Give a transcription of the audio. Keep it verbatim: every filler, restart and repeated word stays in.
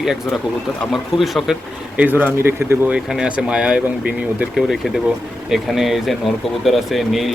এক জোড়া কবুতর আমার খুবই শখের, এই জোড়া আমি রেখে দেবো। এখানে আছে মায়া এবং বিমি, ওদেরকেও রেখে দেবো। এখানে এই যে নর কবুতর আছে নীল।